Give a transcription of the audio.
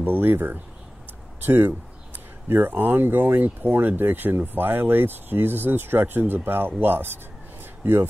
Believer. 2, your ongoing porn addiction violates Jesus' instructions about lust. You have